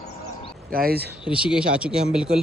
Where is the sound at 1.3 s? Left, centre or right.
Centre.